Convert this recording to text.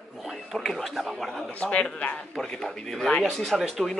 Mujer, porque lo estaba guardando para hoy. Verdad. Porque para el vídeo de hoy así sales tú y no.